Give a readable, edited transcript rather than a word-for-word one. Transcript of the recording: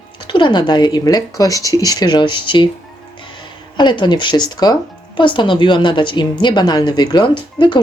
która nadaje im lekkości i świeżości. Ale to nie wszystko. Postanowiłam nadać im niebanalny wygląd,